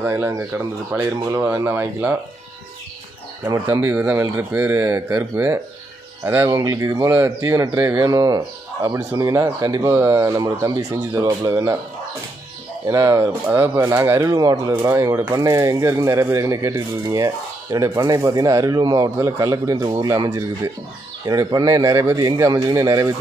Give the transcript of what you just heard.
எல்லாம் இங்கே கடந்தது. பழைய இரும்புகளும் வேணால் வாங்கிக்கலாம். நம்ம தம்பி இவர் தான் வெல்ற பேர் கருப்பு. அதாவது உங்களுக்கு இது போல் தீவன ட்ரே வேணும் அப்படின்னு சொன்னீங்கன்னா கண்டிப்பாக நம்மளோட தம்பி செஞ்சு தருவாப்புல வேணாம். ஏன்னா அதாவது இப்போ நாங்கள் அரியலூர் மாவட்டத்தில் இருக்கிறோம். எங்களுடைய பண்ணை எங்கே இருக்குன்னு நிறைய பேர் ஏற்கனவே கேட்டுக்கிட்டு இருக்கீங்க. என்னுடைய பண்ணை பார்த்தீங்கன்னா அரியலூர் மாவட்டத்தில் கள்ளக்குடின்ற ஊரில் அமைஞ்சிருக்குது. என்னுடைய பண்ணை நிறைய பேர் எங்கே அமைஞ்சிருக்குன்னு நிறைய பேர்.